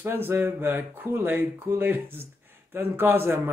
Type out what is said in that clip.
Expensive, but Kool-Aid doesn't cost that much.